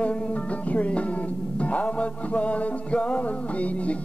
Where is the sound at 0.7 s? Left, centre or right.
Left.